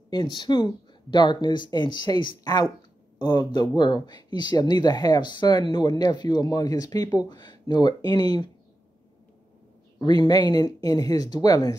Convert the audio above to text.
into darkness and chased out of the world. He shall neither have son nor nephew among his people, nor any remaining in his dwellings.